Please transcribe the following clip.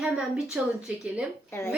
Hemen bir challenge çekelim. Evet.